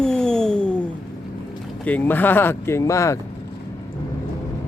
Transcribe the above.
เก่งมาก เก่งมาก